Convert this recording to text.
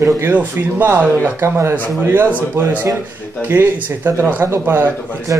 Pero quedó filmado en las cámaras de seguridad, se puede decir que se está trabajando para esclarecer.